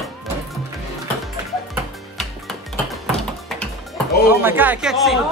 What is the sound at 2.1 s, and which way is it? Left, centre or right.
Music, centre.